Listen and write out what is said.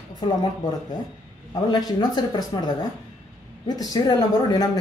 Full amount ಬರುತ್ತೆ. ಆಮೇಲೆ next ಇನ್ನೊಂದು ಸರಿ ಪ್ರೆಸ್ ಮಾಡಿದಾಗ with serial number, denomination.